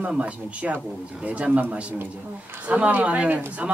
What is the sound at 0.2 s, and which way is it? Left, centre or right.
Speech, right.